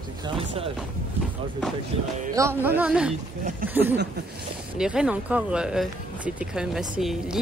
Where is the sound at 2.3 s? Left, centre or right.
Centre.